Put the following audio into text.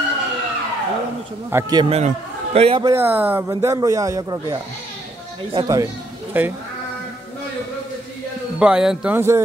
Aquí es menos. Pero ya para venderlo, ya, yo creo que ya. Ya está bien. Sí. Vaya, entonces.